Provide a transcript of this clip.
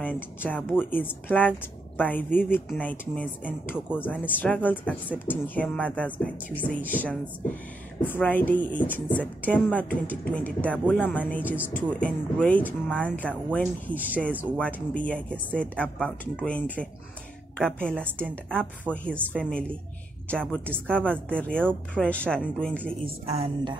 Jabu is plagued by vivid nightmares and Thokozani struggles accepting her mother's accusations. Friday, 18 September 2020, Dabula manages to enrage Mandla when he shares what Mpiyakhe said about Ntwenhle. Qaphela stand up for his family. Jabu discovers the real pressure Ntwenhle is under.